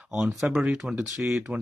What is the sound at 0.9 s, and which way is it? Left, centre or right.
Speech, centre.